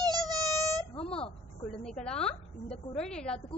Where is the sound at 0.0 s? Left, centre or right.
Centre.